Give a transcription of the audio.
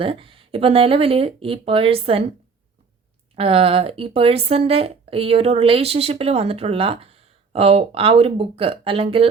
ഇപ്പം നിലവിൽ ഈ പേഴ്സന്റെ ഈ ഒരു റിലേഷൻഷിപ്പിൽ വന്നിട്ടുള്ള ആ ഒരു ബുക്ക് അല്ലെങ്കിൽ.